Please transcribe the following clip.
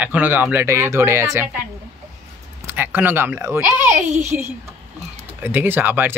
এখনো গামলাটাই ধরে আছে, এখনো গামলা। ওই দেখেছো আবার।